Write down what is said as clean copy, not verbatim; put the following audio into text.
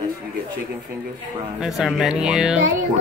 You get chicken fingers, fries. There's our menu.